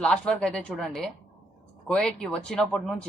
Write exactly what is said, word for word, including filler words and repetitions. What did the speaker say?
Last వరకు అయితే చూడండి. కువైట్కి వచ్చినప్పటి నుంచి.